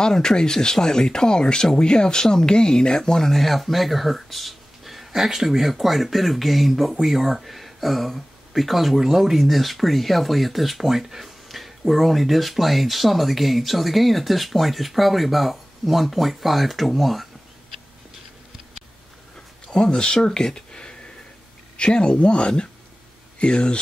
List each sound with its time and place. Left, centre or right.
0.0 s speech: left
3.0 s speech: centre
3.3 s speech: centre
11.4 s a sound: centre
11.9 s speech: centre
19.7 s speech: left
20.2 s a sound: centre
21.7 s speech: left